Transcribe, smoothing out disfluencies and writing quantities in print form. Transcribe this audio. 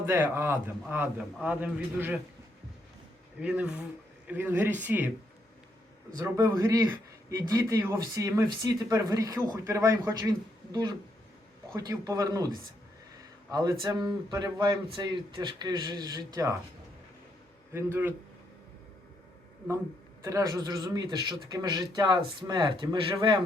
Де Адам, Адам, Адам, він в грісі. Зробив гріх, і діти його всі, і ми всі тепер в гріху хоч перебуваємо, хоч він дуже хотів повернутися. Але це ми перебуваємо це тяжке життя. Він дуже. Нам треба зрозуміти, що таке ми життя смерті. Ми живемо.